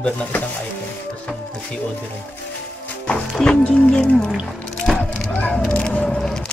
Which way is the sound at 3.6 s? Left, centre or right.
Left.